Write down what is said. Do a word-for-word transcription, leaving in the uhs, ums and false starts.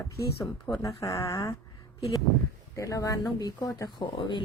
พี่สมโพธนะคะ พี่แต่ละวันน้องบีก็จะขอเว